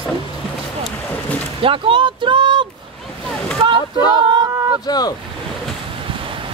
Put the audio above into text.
Ja, kom op, Tromp! Kom op, Tromp! Goed zo.